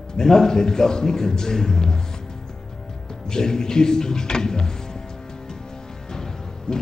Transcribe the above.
Մենակ թե այդ գաղտնիքը ձեր մնա, ձեր միջից դուրս չգա։ Ու։